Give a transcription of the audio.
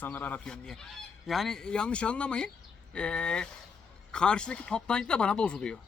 İnsanları aratıyorsun diye. Yani yanlış anlamayın. Karşıdaki toptancı da bana bozuluyor.